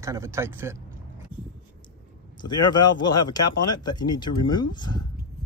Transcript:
Kind of a tight fit. So the air valve will have a cap on it that you need to remove.